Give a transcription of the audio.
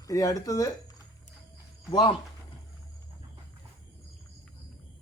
ഇനി അടുത്തത് വാം.